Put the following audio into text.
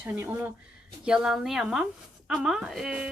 Hani onu yalanlayamam. Ama